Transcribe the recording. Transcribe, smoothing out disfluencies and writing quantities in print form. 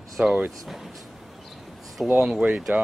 So it's a long way down.